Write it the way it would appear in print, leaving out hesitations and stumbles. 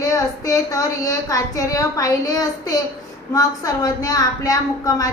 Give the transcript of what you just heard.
असते तर एक आश्चर्य पाहिले असते. मग सर्वज्ञ आपल्या मुक्कामाचे.